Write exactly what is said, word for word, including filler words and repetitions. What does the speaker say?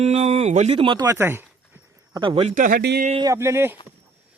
वलीत महत्त्वाचं आहे. आता वलितासाठी आपल्याला.